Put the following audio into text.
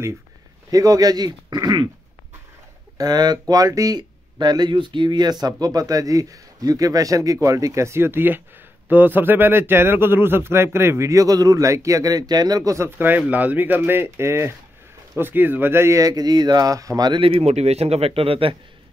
ठीक हो गया जी। क्वालिटी पहले यूज़ की हुई है, सबको पता है जी यूके फैशन की क्वालिटी कैसी होती है। तो सबसे पहले चैनल को ज़रूर सब्सक्राइब करें, वीडियो को ज़रूर लाइक किया करें, चैनल को सब्सक्राइब लाजमी कर लें। उसकी वजह यह है कि जी ज़रा हमारे लिए भी मोटिवेशन का फैक्टर रहता है।